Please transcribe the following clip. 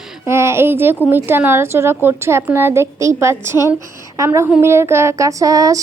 এই যে কুমিরটা নড়াচড়া করছে, আপনারা দেখতেই পাচ্ছেন। আমরা কুমিরের কাছা।